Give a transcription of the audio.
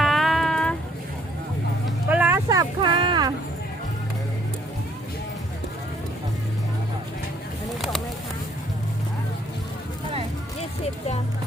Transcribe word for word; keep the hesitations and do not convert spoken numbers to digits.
ปลาร้าสับค่ะ อันนี้ของแม่ค้า เท่าไหร่ยี่สิบจ้ะ